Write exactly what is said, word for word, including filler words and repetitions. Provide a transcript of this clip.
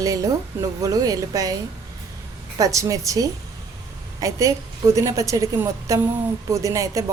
పల్లీలు, నువ్వులు, ఎల్లిపాయ, పచ్చిమిర్చి. అయితే పుదీనా పచ్చడికి మొత్తము పుదీనా అయితే.